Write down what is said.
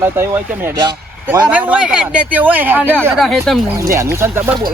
તઈ હોય કે મેડ્યા? અમે ઓય હેડે તે ઓય હેડે. હેતમ નેનું સન જબર બોલે.